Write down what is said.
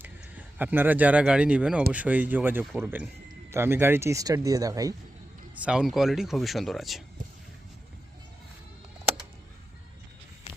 আপনারা যারা গাড়ি নেবেন অবশ্যই যোগাযোগ করবেন। তো আমি গাড়িটি স্টার্ট দিয়ে দেখাই, সাউন্ড কোয়ালিটি খুবই সুন্দর আছে।